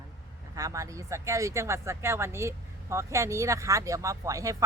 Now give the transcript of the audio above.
นะคะ มารีสระแก้วอยู่จังหวัดสระแก้ววันนี้ พอแค่นี้นะคะ เดี๋ยวมาปล่อยให้ฟัง